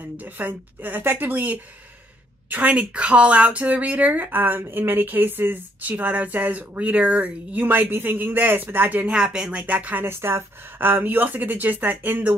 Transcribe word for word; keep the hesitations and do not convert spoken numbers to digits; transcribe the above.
And effectively trying to call out to the reader. Um, in many cases, she flat out says, reader, you might be thinking this, but that didn't happen, like that kind of stuff. Um, you also get the gist that in the